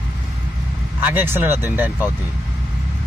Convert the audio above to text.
আগে অ্যাক্সেলেটার দিন ডাইন পাও দিয়ে।